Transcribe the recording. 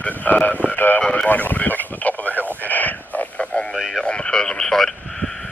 And whereas I'm sort of the top of the hill-ish up on the Furzeham side.